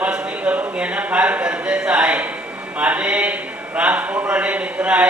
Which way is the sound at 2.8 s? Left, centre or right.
Right.